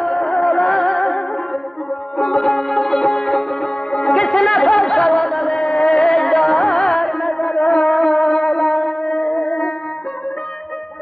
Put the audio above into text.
Qismət olsa olar, ey yar məzər olar.